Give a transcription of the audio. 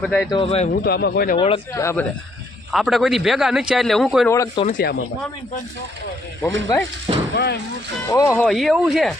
બધા તો ભાઈ, હું તો આમાં કોઈને ઓળખ, આ બધા આપણે કોઈ દી ભેગા નથી થયા એટલે હું કોઈને ઓળખતો નથી આમાં ભાઈ. મોમીનભાઈ, ઓહો, એ એવું છે.